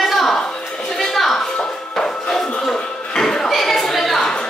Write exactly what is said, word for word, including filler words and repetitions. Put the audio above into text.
倒，随便倒，你也可以随便倒。